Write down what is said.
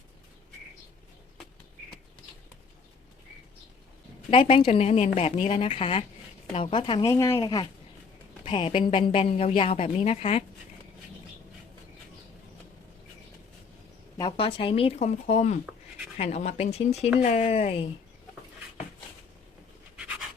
ได้แป้งจนเนื้อเนียนแบบนี้แล้วนะคะ เราก็ทำง่ายๆเลยค่ะ แผ่เป็นแบนๆยาวๆแบบนี้นะคะ แล้วก็ใช้มีดคมๆ หั่นออกมาเป็นชิ้นๆเลย